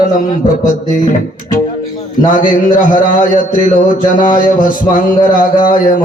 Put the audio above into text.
प्रपद्ये. नागेंद्रहराय त्रिलोचनाय भस्मांगरागाय.